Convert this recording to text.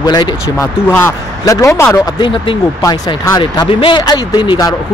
ဝယ်လိုက်တဲ့အချိန်မှာ သူဟာလက်တလောမှာတော့ အသင်းနှစ်သင်းကိုပိုင်ဆိုင်ထားတယ်။ ဒါပေမဲ့ အဲ့ဒီအသင်းတွေကတော့ အခု